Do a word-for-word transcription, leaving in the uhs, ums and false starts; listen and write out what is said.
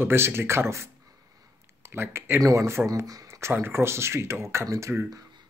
So basically cut off like anyone from trying to cross the street or coming through.